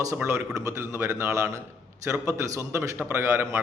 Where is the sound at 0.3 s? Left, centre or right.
Right.